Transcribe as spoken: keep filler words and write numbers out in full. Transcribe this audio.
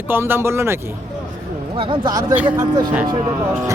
কম দাম বললো নাকি? এখন যার জায়গায় খাচ্ছে সেই সেটা।